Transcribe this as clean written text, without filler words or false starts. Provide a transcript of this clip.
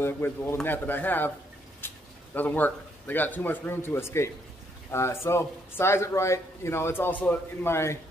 With the little net that I have, doesn't work. They got too much room to escape. So size it right. You know, it's also in my